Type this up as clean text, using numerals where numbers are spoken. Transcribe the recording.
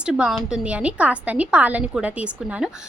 బాగుంటుంది అని కాస్తన్ని పాలని కూడా తీసుకున్నాను.